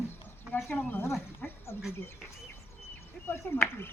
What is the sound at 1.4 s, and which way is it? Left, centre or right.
Speech, left.